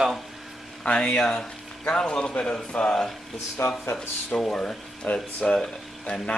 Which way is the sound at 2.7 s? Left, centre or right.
Left.